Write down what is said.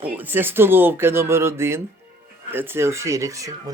Це столовка номер 1. Це у Фелікса.